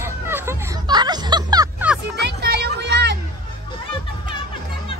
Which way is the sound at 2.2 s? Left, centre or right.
Right.